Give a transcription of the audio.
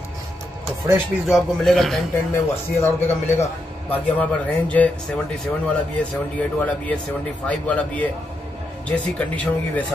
तो fresh piece जो आपको मिलेगा 10-10 में वो 80,000 रुपये का मिलेगा। बाकी हमारे पास रेंज है, 77 वाला भी है, 78 वाला भी है, 75 वाला भी है, जैसी कंडीशन होगी वैसा।